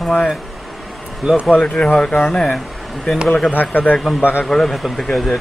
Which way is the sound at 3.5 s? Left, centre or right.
Left.